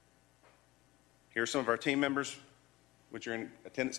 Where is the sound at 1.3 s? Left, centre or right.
Centre.